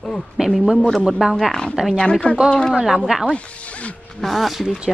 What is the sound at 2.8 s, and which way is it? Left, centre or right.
Speech, centre.